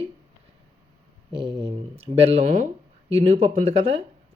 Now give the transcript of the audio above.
బెల్లం, ఈ నువ్వుపప్పు ఉంది కదా.